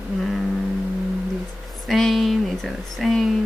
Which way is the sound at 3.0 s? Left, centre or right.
Centre.